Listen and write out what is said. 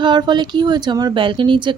হওয়ার ফলে কি হয়েছে, আমার ব্যালকনির যে